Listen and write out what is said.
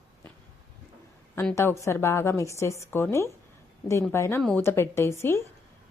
అంతా ఒకసారి బాగా మిక్స్ చేసుకొని దీనిపైన మూత పెట్టేసి.